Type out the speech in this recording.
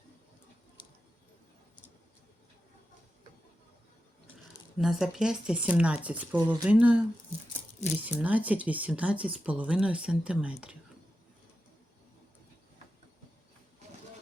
На зап'ястя 17,5, 18, 18,5 см.